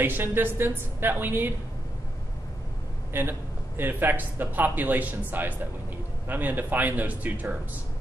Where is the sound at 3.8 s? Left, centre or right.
Right.